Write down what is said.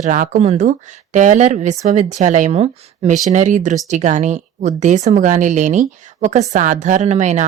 రాకముందు Taylor విశ్వవిద్యాలయము machinery దృష్టి గాని ఉద్దేశము గాని లేని ఒక సాధారణమైన